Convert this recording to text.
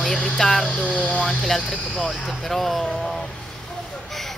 In ritardo anche le altre volte, però.